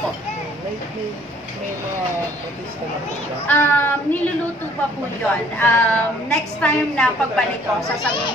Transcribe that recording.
May mga artista na po ba? Niluluto pa po yun. Next time na pagbalik ko, sasabihin.